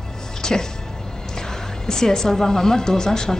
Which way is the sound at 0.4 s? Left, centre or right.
Centre.